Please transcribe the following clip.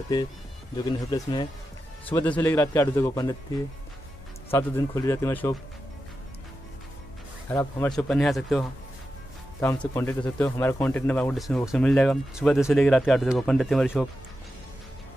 जो कि नेहरू प्लेस में है। सुबह 10 बजे लेकर रात के 8 बजे तक ओपन रहती है, 7 दिन खुली रहती है हमारी शॉप। अगर आप हमारे शॉप पर नहीं आ सकते हो तो हमसे कॉन्टैक्ट कर सकते हो। हमारा कॉन्टैक्ट नंबर आपको डिस्क्रिप्शन बॉक्स में मिल जाएगा। सुबह 10 से लेकर रात के 8 बजे तक ओपन रहती है हमारी शॉप।